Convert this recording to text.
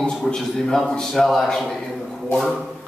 Which is the amount we sell actually in the quarter.